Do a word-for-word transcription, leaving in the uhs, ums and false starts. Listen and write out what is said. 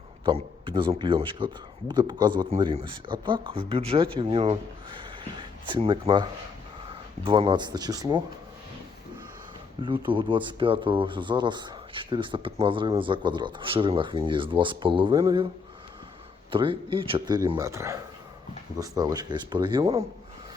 Там під низом клійоночка, от, буде показувати нерівності. А так, в бюджеті в нього цінник на дванадцяте число лютого двадцять п'ятого, зараз чотириста п'ятнадцять гривень за квадрат. В ширинах він є два з половиною, три і чотири метри. Доставочка є по регіонам.